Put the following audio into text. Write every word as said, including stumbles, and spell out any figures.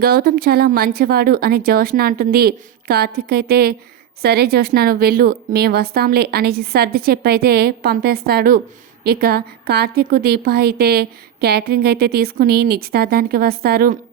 గౌతమ్ చాలా మంచివాడు అని జ్యోత్స్న అంటుంది. కార్తిక్ అయితే సరే జ్యోత్స్న నువ్వు వెళ్ళు, మేము వస్తాంలే అని సర్ది చెప్పైతే పంపేస్తాడు. ఇక కార్తీక్ దీప అయితే క్యాటరింగ్ అయితే తీసుకుని నిశ్చితార్థానికి వస్తారు.